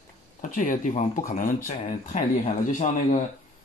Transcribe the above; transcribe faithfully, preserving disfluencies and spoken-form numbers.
它这些地方不可能，这太厉害了，就像那个。